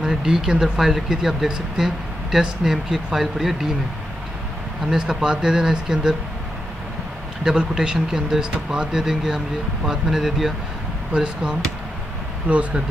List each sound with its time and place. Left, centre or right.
0.0 s speech: centre
4.8 s speech: centre
7.4 s speech: centre
12.4 s speech: right